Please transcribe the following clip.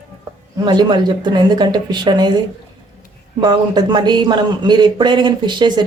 మళ్ళీ మళ్ళీ చెప్తున్నా, ఎందుకంటే ఫిష్ అనేది బాగుంటుంది. మరి మీరు ఎప్పుడైనా కానీ ఫిష్.